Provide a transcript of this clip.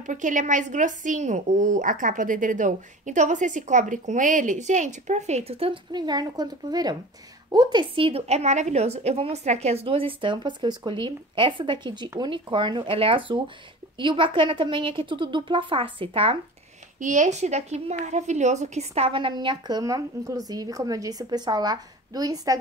Porque ele é mais grossinho, a capa do edredom. Então, você se cobre com ele, gente, perfeito, tanto pro inverno quanto pro verão. O tecido é maravilhoso. Eu vou mostrar aqui as duas estampas que eu escolhi. Essa daqui de unicórnio, ela é azul. E o bacana também é que é tudo dupla face, tá? E este daqui maravilhoso que estava na minha cama, inclusive, como eu disse, o pessoal lá do Instagram.